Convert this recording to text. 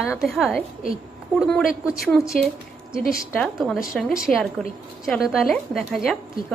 বানাতে হয় এই কুড়মুড়ে কুচমুচে জিনিসটা তোমাদের সঙ্গে শেয়ার করি। চলো তাহলে দেখা যাক কী।